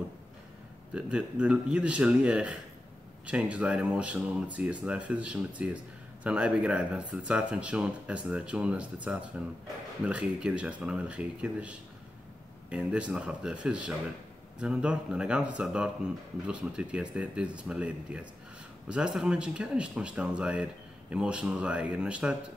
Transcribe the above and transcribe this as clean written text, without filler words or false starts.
די אידישע לוח טשעינדזשט זייער עמאושענעל מציאות און זייער פיזישע מציאות. זיי זענען אייביג גרייט, ווען ס'איז די צייט פון טשולנט עסן זיי טשולנט, ווען ס'איז די צייט פון מילכיגע קידוש עסט מען א מילכיגע קידוש, און דאס איז נאך אויף די פיזישע, אבער זענען דארטן און א גאנצע צייט דארטן מיט וואס מען טוט יעצט, דאס וואס מען לערנט יעצט. אבער זייער אסאך מענטשן קענען נישט אנשטעלן זייער עמאושענעל זייגער און עס שטייט.